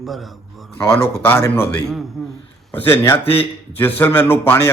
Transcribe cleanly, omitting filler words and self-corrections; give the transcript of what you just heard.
ખાવાનો તાર એમનો દઈ. પછી ત્યાંથી જેસલમેરનું પાણી.